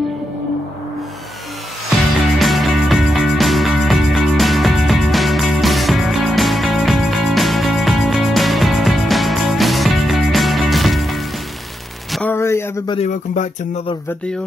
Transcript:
Alright everybody, welcome back to another video.